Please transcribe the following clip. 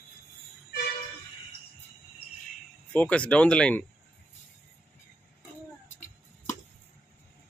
Focus down the line.